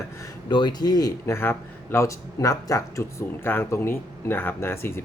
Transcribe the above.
โดยที่นะครับเรานับจากจุดศูนย์กลางตรงนี้นะครับนะ